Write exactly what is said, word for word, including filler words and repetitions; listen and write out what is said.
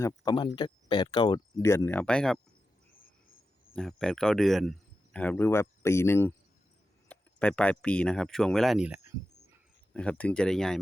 ครับ ประมาณจักแปดเก้าเดือนเนี่ยเอาไปครับ นะครับแปดเก้าเดือนนะครับ หรือว่าปีหนึ่ง ปลายปลายปีนะครับ ช่วงเวลานี้แหละ นะครับ ถึงจะได้ย้าย